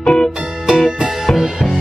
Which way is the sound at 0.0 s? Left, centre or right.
Left.